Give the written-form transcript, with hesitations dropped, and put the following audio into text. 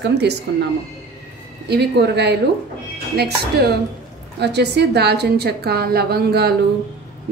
తీసుకున్నాము. ఇవి కూరగాయలు. నెక్స్ట్ వచ్చేసి దాల్చిన చెక్క, లవంగాలు.